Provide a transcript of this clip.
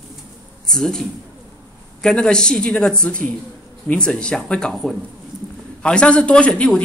质体，跟那个细菌那个质体名字很像，会搞混。好，以上是多选第五题。